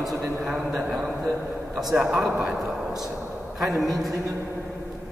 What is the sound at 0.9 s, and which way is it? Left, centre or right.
A man's voice, centre.